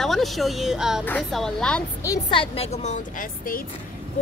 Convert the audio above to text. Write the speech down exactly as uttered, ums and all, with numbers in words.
I want to show you um, this our land inside Megamount Estate.